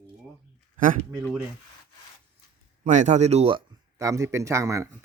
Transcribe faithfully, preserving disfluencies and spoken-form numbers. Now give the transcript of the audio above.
ฮะ ไม่รู้เลย ไม่เท่าที่ดูอะตามที่เป็นช่างมาน่ะ